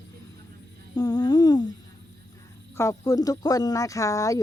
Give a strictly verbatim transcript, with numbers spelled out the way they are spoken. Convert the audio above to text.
อืม ขอบคุณทุกคนนะคะ